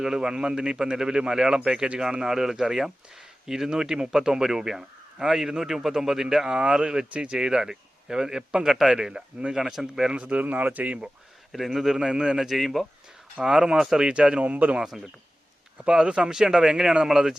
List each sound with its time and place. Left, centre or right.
0.0 s speech: centre
9.0 s speech: centre
10.1 s a man's voice: right
10.4 s speech: right
11.5 s speech: centre
11.9 s a man's voice: centre
12.4 s speech: centre
13.4 s speech: centre
14.1 s speech: right
15.8 s speech: right